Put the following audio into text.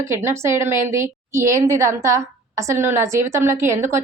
Kidnap చేయడం ఏంది? ఏంది ఇదంతా? అసలు నువ్వు నా జీవితంలోకి ఎందుకు?